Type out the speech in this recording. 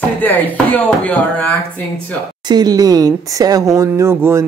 Today here we are reacting to Celine, Taehoon, Nugun.